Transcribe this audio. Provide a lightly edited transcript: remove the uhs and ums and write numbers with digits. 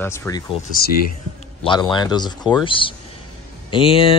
That's pretty cool to see. A lot of Landos, of course. And